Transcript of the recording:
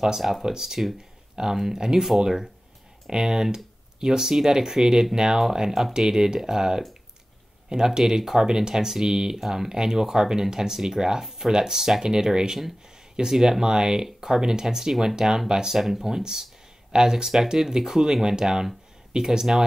Outputs to a new folder. And you'll see that it created now an updated carbon intensity, annual carbon intensity graph for that second iteration. You'll see that my carbon intensity went down by 7 points. As expected, the cooling went down because now I